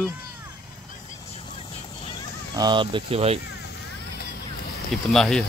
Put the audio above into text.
और देखिए भाई कितना ही।